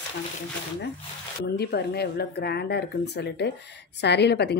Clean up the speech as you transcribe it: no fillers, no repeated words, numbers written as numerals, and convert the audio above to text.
காமிக்கிறேன் பாருங்கள். முந்தி பாருங்கள் எவ்வளோ கிராண்டாக இருக்குன்னு சொல்லிட்டு. சாரியில் பார்த்தீங்கன்னா.